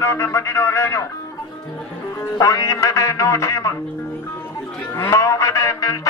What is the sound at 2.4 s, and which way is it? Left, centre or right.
A man's voice, left.